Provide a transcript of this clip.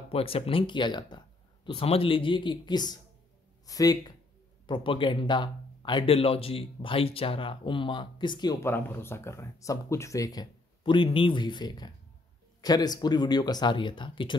आपको एक्सेप्ट नहीं किया जाता, तो समझ लीजिए कि किस fake propaganda, ideology, भाईचारा, उम्मा, किसके ऊपर आप भरोसा कर रहे हैं। सब कुछ फेक है, पूरी नींव ही फेक है। खैर, इस पूरी वीडियो का सार यह था कि।